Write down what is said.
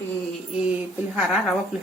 ఈ పులిహార, రవ్వ పులిహార.